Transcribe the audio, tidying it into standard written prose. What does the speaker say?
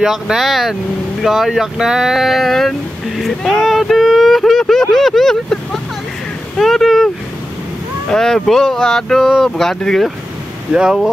Koyok nen, koyok nen. Aduh. Aduh. Bu, aduh, bukan ini. Ya Allah.